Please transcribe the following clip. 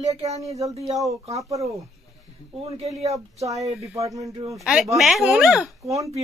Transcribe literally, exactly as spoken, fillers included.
लेके आनी है, जल्दी आओ, कहाँ पर हो? उनके लिए अब चाय डिपार्टमेंट उसके बाद अरे मैं हूं कौन ना। कौन।